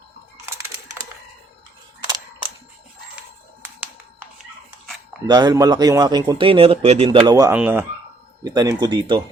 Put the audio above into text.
Dahil malaki yung aking container, pwedeng dalawa ang itanim ko dito.